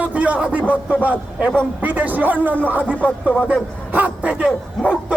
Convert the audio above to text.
ভারতীয় আধিপত্যবাদ এবং বিদেশি অন্যান্য আধিপত্যবাদের হাত থেকে মুক্ত।